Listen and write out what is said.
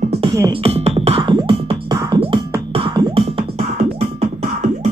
Kick.